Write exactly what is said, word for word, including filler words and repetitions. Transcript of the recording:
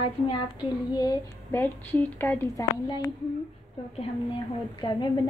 आज मैं आपके लिए बेडशीट का डिज़ाइन लाई हूँ जो कि हमने खुद घर में बना।